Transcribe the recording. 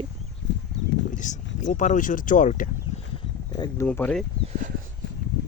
ওপারে ওই চর, ওইটা একদম ওপারে।